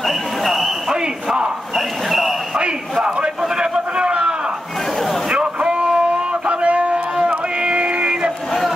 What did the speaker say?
はい、さあ、はい、さあ、これ一発目、一発目、ほら。横食べ、はいです。